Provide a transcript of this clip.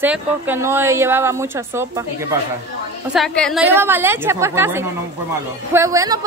Seco, que no llevaba mucha sopa. ¿Y qué pasa? O sea, que no llevaba leche, pues casi. ¿Fue bueno o no fue malo? Fue bueno.